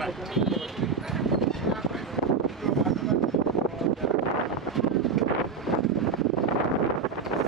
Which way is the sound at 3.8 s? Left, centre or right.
Centre.